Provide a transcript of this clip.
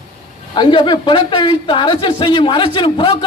அங்கே போய் பணத்தை வைத்து அரசியல் செய்யும் அரசியல் புரோக்கர்.